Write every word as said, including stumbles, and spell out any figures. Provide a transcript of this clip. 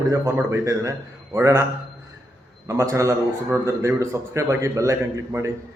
Phone ಮಾಡಿ ಬೈತಾ ಇದ್ದಾನೆ. ಹೊರಡೋಣ. ನಮ್ಮ ಚಾನಲ್ ಹೊಸಬ್ರು ನೋಡ್ತಾರೆ, ದಯವಿಟ್ಟು ಸಬ್ಸ್ಕ್ರೈಬ್ ಆಗಿ bell icon click ಮಾಡಿ.